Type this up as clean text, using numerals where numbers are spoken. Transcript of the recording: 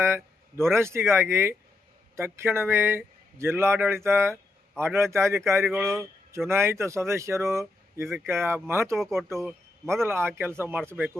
ದುರಸ್ತಿಗಾಗಿ ತಕ್ಷಣವೇ ಜಿಲ್ಲಾಡಳಿತ, ಆಡಳಿತಾಧಿಕಾರಿಗಳು, ಚುನಾಯಿತ ಸದಸ್ಯರು ಇದಕ್ಕೆ ಮಹತ್ವ ಕೊಟ್ಟು ಮೊದಲು ಆ ಕೆಲಸ ಮಾಡಿಸ್ಬೇಕು.